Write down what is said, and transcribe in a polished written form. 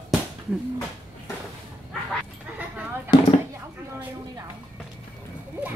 Rồi, cộng lại với ốc vô đây luôn đi rộng.